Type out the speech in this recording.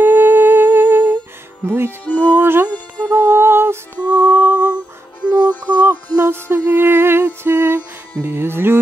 Быть может, просто, но как на свете без любви.